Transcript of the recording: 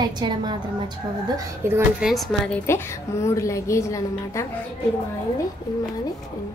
Like చేయడం మాత్రం మర్చిపోవద్దు. ఇదిగోండి ఫ్రెండ్స్, మాదైతే 3 లగేజ్లు అనమాట. ఇది మాది, ఇది మాది.